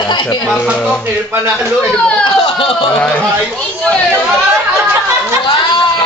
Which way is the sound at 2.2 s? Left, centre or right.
Left.